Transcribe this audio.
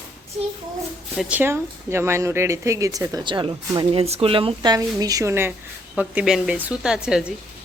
અચ્છા, જમાનું રેડી થઈ ગઈ છે, તો ચાલો મને સ્કૂલે મૂકતા આવી. મીશુને ભક્તિબેન બે સૂતા છે હજી.